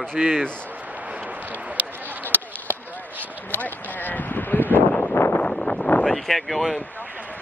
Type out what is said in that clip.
Jeez. White sand, blue river. But you can't go in.